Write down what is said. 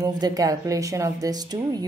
Move the calculation of this two.